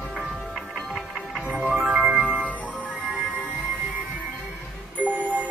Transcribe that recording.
(no speech)